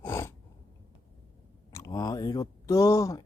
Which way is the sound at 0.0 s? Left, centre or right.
Centre.